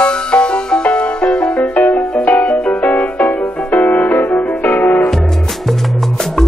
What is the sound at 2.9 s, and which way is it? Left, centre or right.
Music, left.